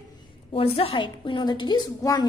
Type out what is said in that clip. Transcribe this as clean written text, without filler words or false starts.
What is the height? We know that it is 1.